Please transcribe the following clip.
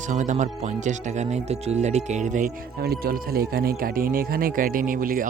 সময় তো আমার 50 টাকা নেই, তো চুল দাড়ি কেটে দেয়। আমি বলি চলো তাহলে এখানেই কাটিয়ে নিই, এখানেই কাটিয়ে নিই বলি।